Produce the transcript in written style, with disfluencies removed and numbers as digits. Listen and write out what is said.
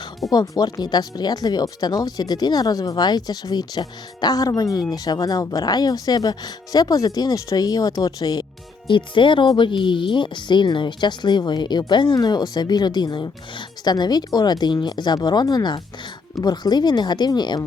У комфортній та сприятливій обстановці дитина розвивається швидше та гармонійніше. Вона вбирає в себе все позитивне, що її оточує. І це робить її сильною, щасливою і впевненою у собі людиною. Встановіть у родині заборону на бурхливі негативні емоції.